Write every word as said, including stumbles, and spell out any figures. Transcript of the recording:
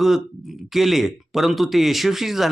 केले, परंतु ते यशस्वी झाले.